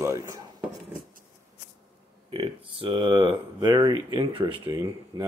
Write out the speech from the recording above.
Like, it's very interesting.